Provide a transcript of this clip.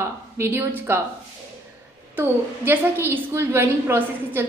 Videos का। तो जैसा कि school joining process के चलते।